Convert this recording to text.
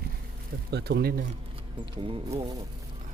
เปิดถุงนิดนึง ถุงร่วงแล้ว